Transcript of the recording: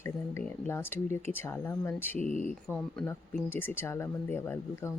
లేదండి. లాస్ట్ వీడియోకి చాలా మంచి నాకు పింగ్ చేసి చాలామంది అవైలబుల్గా.